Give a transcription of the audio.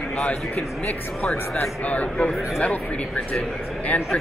You can mix parts that are both metal 3D printed and printed.